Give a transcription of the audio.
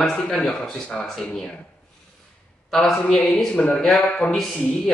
Memastikan diagnosis talasemia. Talasemia ini sebenarnya kondisi